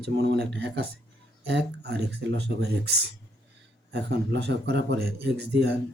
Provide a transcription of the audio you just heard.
মনে মনে একটা এক আছে, এক আর এক্সের লসাগু এক্স। এখন লসাগু করার পরে এক্স দিয়ে।